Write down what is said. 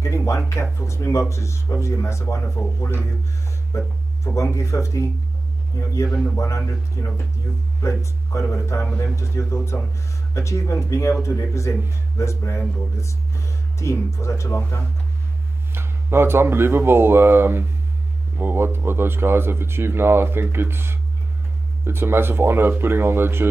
Getting one cap for the Springboks is obviously a massive honor for all of you, but for Bongi 50, you know, Eben 100, you know, you've played quite a bit of time with them. Just your thoughts on achievements, being able to represent this brand or this team for such a long time. No, it's unbelievable what those guys have achieved now. I think it's a massive honor putting on that jersey.